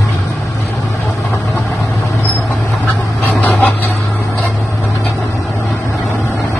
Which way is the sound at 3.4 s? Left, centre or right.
Left.